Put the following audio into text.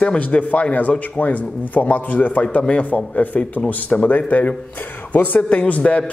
De DeFi, né, as altcoins, no formato de DeFi também é feito no sistema da Ethereum. Você tem os DApps.